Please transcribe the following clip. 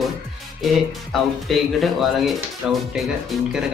ඒ out එකට ඔයාලගේ router එක ඉන් කර.